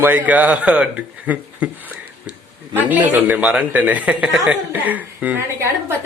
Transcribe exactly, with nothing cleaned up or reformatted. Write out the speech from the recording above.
My God, என்ன சொன்னேன், மறந்துட்டேனே. நான் சொல்றேன். நான் இன்னைக்கு அடுப்பு பத்த.